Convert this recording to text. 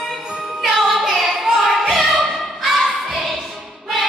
No one cares for you, a saint.